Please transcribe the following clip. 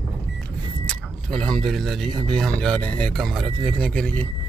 तो अल्हम्दुलिल्लाह जी, अभी हम जा रहे हैं एक इमारत देखने के लिए।